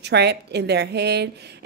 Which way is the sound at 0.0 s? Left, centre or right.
Right.